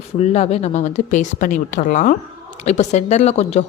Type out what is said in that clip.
ஃபுல்லாகவே நம்ம வந்து பேஸ்ட் பண்ணி விட்டுறலாம். இப்போ சென்டரில் கொஞ்சம்